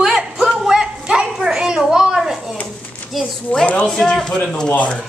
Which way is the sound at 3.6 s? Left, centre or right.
Left.